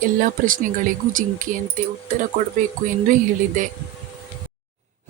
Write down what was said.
ಎಲ್ಲ ಪ್ರಶ್ನೆಗಳಿಗೂ ಜಿಂಕೆಯಂತೆ ಉತ್ತರ ಕೊಡಬೇಕು ಎಂದು ಹೇಳಿದೆ.